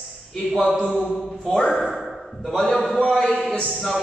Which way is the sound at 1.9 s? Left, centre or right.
Centre.